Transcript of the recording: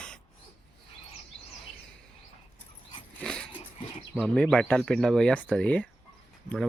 Mummy బట్టలు పిండ పోయి వస్తుంది. మనం.